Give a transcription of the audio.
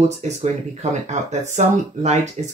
Is going to be coming out, that some light is